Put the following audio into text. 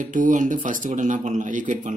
2 and first கூட என்ன பண்ணலாம், ஈக்குவேட் பண்ணலாம்.